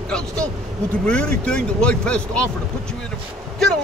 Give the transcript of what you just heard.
Will do anything that life has to offer to put you in a... Get